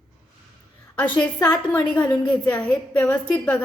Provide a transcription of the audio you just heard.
असे 7 मणी घालून घ्यायचे आहेत. व्यवस्थित बघा.